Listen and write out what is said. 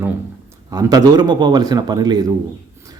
అంత దూరము పోవలసిన పని లేదు.